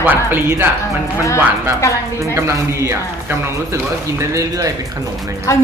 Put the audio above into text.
หวานปรี๊ดอ่ะ มันหวานแบบ กำลังดีไหม มันกำลังดีอ่ะกำลังรู้สึกว่ากินได้เรื่อยๆ เป็นขนมอะไรเงี้ย